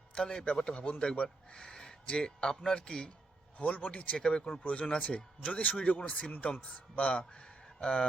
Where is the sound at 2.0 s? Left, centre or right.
Left.